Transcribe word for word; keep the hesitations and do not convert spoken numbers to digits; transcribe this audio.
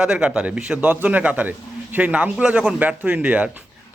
কাতারে, বিশ্বের দশজনের কাতারে, সেই নামগুলো যখন ব্যর্থ ইন্ডিয়ার।